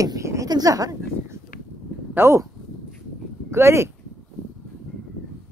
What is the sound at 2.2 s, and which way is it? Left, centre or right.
Speech, right.